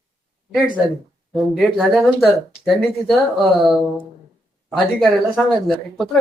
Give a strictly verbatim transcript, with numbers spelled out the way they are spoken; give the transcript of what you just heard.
Date झाली. Date झाल्यानंतर त्यांनी तिथं अं, अधिकाऱ्याला सांगितलं, एक पत्र.